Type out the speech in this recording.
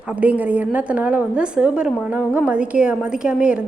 அப்படிங்கிற எண்ணத்தினால வந்து சிவபெருமானை அவங்க மதிக்காமே இருந்தாங்க.